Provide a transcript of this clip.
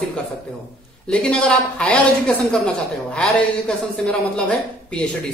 कर सकते हो। लेकिन अगर आप हायर एजुकेशन करना चाहते हो, हायर एजुकेशन से मेरा मतलब है पीएचडी।